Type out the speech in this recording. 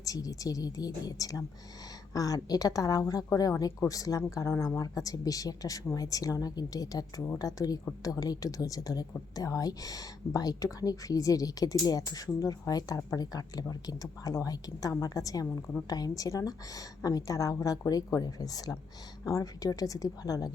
চিড়ে চেরি দিয়ে দিয়েছিলাম। আর এটা তাড়াহুড়া করে অনেক করছিলাম, কারণ আমার কাছে বেশি একটা সময় ছিল না। কিন্তু এটা ডোটা তৈরি করতে হলে একটু ধৈর্য ধরে করতে হয়, বা একটুখানি ফ্রিজে রেখে দিলে এত সুন্দর হয়, তারপরে কাটলে পর কিন্তু ভালো হয়। কিন্তু আমার কাছে এমন কোনো টাইম ছিল না, আমি তাড়াহুড়া করেই করে ফেলছিলাম। আমার ভিডিওটা যদি ভালো লাগে।